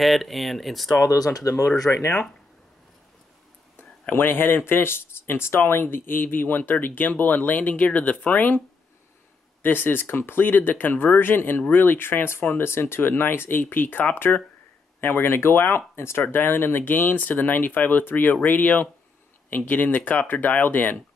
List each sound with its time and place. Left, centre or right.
0.0 s speech: centre
0.9 s speech: left
1.9 s speech: left
4.1 s speech: left